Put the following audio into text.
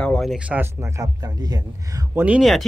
900 Nexus นะครับอย่างที่เห็น วันนี้เนี่ย